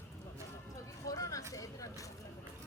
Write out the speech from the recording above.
저기 걸어놨어, 애들한테.